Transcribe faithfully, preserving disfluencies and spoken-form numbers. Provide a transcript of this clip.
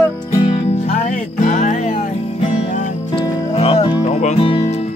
เอาลองเบิ่ง